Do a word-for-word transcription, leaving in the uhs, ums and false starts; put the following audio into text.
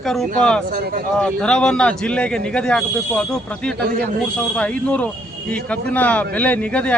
ರೂಪ ದರವನ್ನು ಜಿಲ್ಲೆಗೆ ನಿಗದಿ ಆಗಬೇಕು. ಅದು ಪ್ರತಿ ಟನ್ನಿಗೆ ಮೂರು ಸಾವಿರದ ಐದುನೂರು ಈ ಕಬ್ಬಿನ ಬೆಲೆ ನಿಗದಿ.